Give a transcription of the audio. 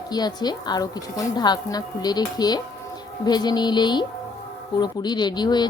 কি আছে, আরও কিছুক্ষণ ঢাকনা খুলে রেখে ভেজে নিলেই পুরোপুরি রেডি হয়ে।